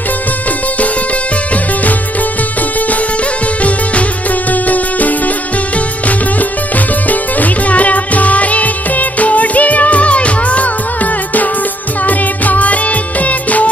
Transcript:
તારા પારે તે કોઢિયા આવતા, તારે પારે તે.